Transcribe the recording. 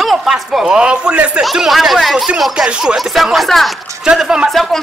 Mon passeport. Oh, faut laisser. Si mon cœur est chaud, si mon cœur est chaud, c'est comme ça. Tu vas te faire mal. C'est comme